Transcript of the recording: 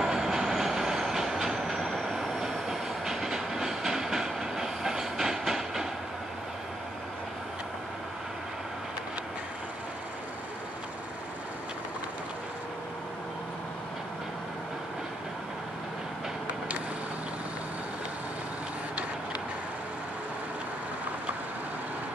(no speech)